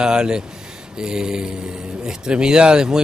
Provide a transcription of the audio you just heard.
Extremidades muy